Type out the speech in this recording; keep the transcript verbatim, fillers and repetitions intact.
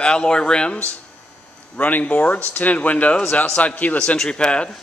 Alloy rims, running boards, tinted windows, outside keyless entry pad.